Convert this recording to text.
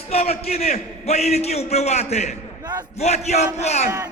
Знову кине бойовиків вбивати. Вот його план.